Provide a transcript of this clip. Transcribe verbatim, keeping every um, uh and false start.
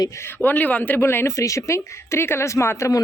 Only one triple nine free shipping three colours మాత్రం.